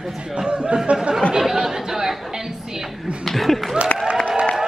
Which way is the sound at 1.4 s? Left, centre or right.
Centre.